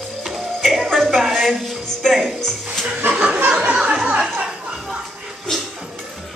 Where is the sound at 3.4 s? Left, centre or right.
Right.